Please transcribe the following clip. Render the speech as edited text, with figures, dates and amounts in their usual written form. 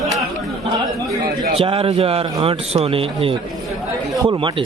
4801, ફૂલ માટી.